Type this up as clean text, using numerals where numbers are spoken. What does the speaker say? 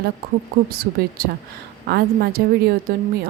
खूप खूप शुभेच्छा. आज माझ्या व्हिडिओतून मी.